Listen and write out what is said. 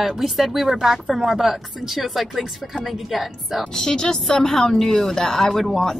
We said we were back for more books, and she was like, thanks for coming again. So she just somehow knew that I would want